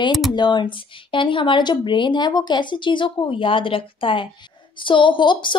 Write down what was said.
Learns, यानी हमारा जो ब्रेन है वो कैसे चीज़ों को याद रखता है। So hope so.